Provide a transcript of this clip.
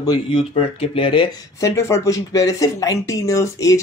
Youth product के player है, central forward position के प्लेयर है, सिर्फ 19 इयर्स एज।